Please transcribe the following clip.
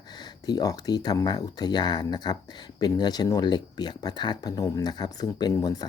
ที่ออกที่ธรรมอุทยานนะครับ เป็นเนื้อชนวนเหล็กเปียกพระธาตุพนมนะครับ ซึ่งเป็นมวลสาร